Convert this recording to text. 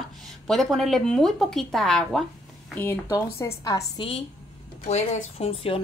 Puede ponerle muy poquita agua y entonces así puede funcionar.